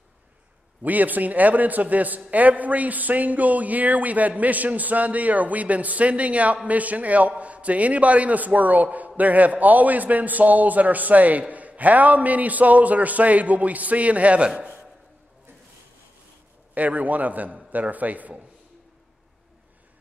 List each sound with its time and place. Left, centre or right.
0.8 s a man's voice: right
16.7 s a man's voice: right